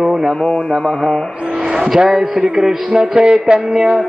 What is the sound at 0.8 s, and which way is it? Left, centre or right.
Speech, centre.